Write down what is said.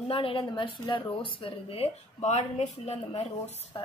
முந்தானையில் அந்த மாதிரி ஃபுல்லாக ரோஸ் வருது. பார்டருமே ஃபுல்லாக அந்த மாதிரி ரோஸ்.